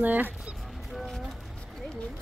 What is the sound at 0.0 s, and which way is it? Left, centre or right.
Speech, right.